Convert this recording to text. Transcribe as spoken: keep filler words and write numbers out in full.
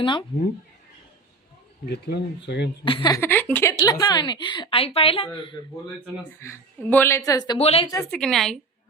नाव? हम्म? घेतलं ना सगळ्यांचं. घेतलं ना म्हणे. आई पाहिला. असं काय बोलायचं नसतं. बोलायचं असतं, बोलायचं असतं की नाही आई?